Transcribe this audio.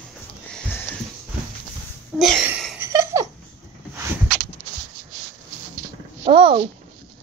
Oh.